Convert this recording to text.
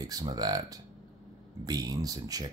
Take some of that beans and chicken.